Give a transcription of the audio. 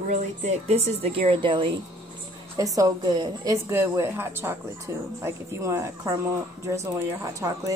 Really thick. This is the Ghirardelli. It's so good. It's good with hot chocolate too. Like if you want a caramel drizzle on your hot chocolate.